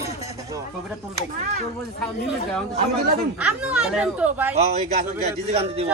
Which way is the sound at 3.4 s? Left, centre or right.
Centre.